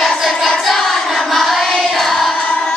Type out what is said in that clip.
Katakata ana mai rā.